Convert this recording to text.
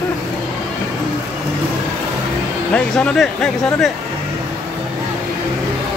Naik ke sana, Dek. Naik ke sana, Dek.